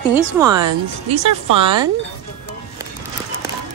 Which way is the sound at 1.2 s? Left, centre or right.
Right.